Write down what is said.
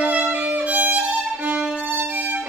(no speech)